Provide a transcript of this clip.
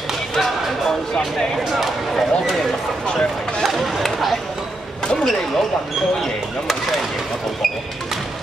開心，攞佢哋男雙嚟。咁佢哋如果運波贏咗，咪即係贏咗寶寶咯。